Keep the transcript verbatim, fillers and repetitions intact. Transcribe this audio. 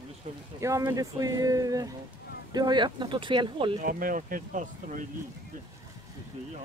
Ja, men du får ju... Du har ju öppnat åt fel håll. Ja, men jag kan inte fastna i lite.